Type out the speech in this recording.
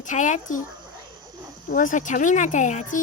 자야지. 누워서 잠이나 자야지.